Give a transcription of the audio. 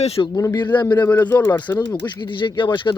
Yok. Bunu birdenbire böyle zorlarsanız bu kuş gidecek ya başka.